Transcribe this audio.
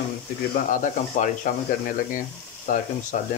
तकरीबन आधा कप पानी शामिल करने लगे हैं ताकि मसाले।